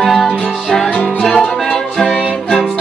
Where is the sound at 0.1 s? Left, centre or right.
Centre.